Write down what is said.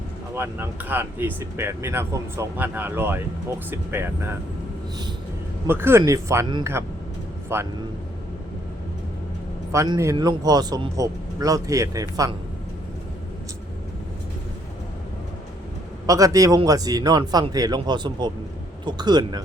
วันอังคารที่ 18 มีนาคม 2568 นะฮะ เมื่อคืนนี่ฝันครับ ฝันเห็นหลวงพ่อสมภพเล่าเทศน์ให้ฟัง ปกติผมก็สินอนฟังเทศน์หลวงพ่อสมภพทุกคืนนะ